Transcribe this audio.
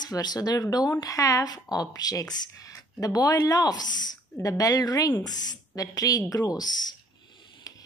So they don't have objects. The boy laughs, the bell rings, the tree grows.